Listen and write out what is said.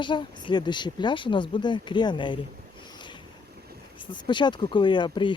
Слідуючий пляж у нас буде Кріанері. Спочатку, коли я приїхала,